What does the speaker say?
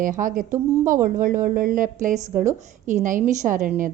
ಹಾಗೆ ತುಂಬ ಒಳ್ಳೊಳ್ಳೆ ಒಳ್ಳೊಳ್ಳೆ ಪ್ಲೇಸ್ಗಳು ಈ ನೈಮಿಷಾರಣ್ಯದಲ್ಲಿ.